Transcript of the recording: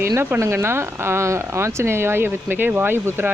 என்ன பண்ணுங்கன்னா, ஆஞ்சநேயாய வித்மிகை வாயுபுத்ரா.